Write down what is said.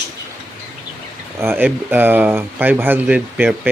500 per.